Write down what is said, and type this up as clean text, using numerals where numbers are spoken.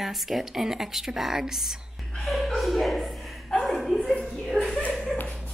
Basket and extra bags. She goes, oh, these are cute.